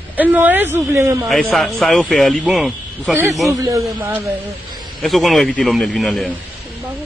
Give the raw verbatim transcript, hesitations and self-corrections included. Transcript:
Non, e si w vle renmen avè yo. Sa, sa yo fè a li bon? Ou santi l bon? E si w vle renmen avè yo. Èske ou konn wè Vitelòm lè l vin anlè a?